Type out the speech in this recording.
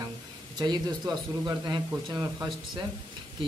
हूँ। चलिए दोस्तों, अब शुरू करते हैं question number first से कि।